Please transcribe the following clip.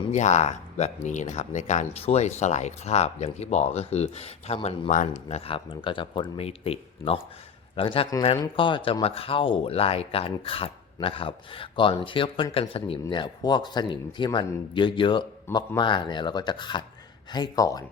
ยาแบบนี้นะครับในการช่วยสลายคราบอย่างที่บอกก็คือถ้ามันมันนะครับ มันก็จะพ่นไม่ติดเนาะหลังจากนั้นก็จะมาเข้ารายการขัดนะครับ ก่อนที่จะพ่นกันสนิมเนี่ยพวกสนิมที่มันเยอะๆมากๆเนี่ยเราก็จะขัดให้ก่อน